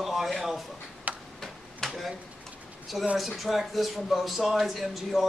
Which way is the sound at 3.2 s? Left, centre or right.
Centre.